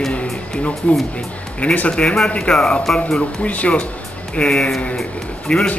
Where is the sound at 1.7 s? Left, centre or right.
Left.